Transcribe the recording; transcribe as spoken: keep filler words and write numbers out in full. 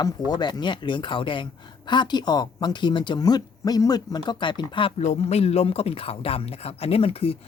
หัวแบบเนี้ยเหลืองขาวแดง ภาพที่ออกบางทีมันจะมืดไม่มืดมันก็กลายเป็นภาพล้ม ไม่ล้มก็เป็นขาวดำนะครับ อันนี้มันคือ